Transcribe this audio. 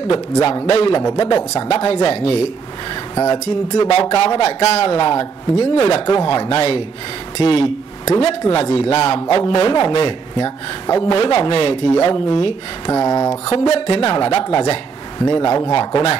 Được rằng đây là một bất động sản đắt hay rẻ nhỉ? Xin thưa báo cáo các đại ca là những người đặt câu hỏi này thì thứ nhất là gì, làm ông mới vào nghề nhá. Ông mới vào nghề thì ông ấy không biết thế nào là đắt là rẻ nên là ông hỏi câu này.